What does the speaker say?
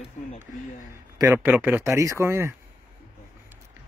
Es una cría. Pero está arisco, mire.